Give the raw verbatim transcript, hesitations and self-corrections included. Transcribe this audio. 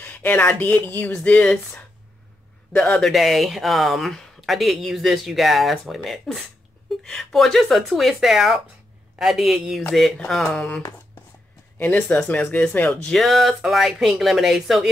And I did use this the other day. Um, I did use this, you guys. Wait a minute. For just a twist out. I did use it. Um, and this stuff smells good. It smells just like pink lemonade. So